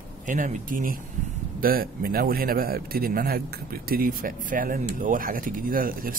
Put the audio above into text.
هنا مديني ده من أول هنا بقى بيبتدي المنهج، بيبتدي فعلا اللي هو الحاجات الجديدة غير.